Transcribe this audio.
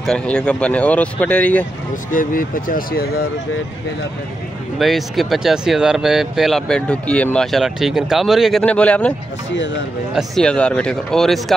ये गब्बन है। और उस पटेरी के? उसके भी 85,000 रुपये पहला पेट। भाई इसके 85,000 रुपये पहला पेट ढुकी है माशाल्लाह, ठीक है। कामोर के कितने बोले आपने? 80,000 भाई। 80,000 रुपये, ठीक है। और इसका?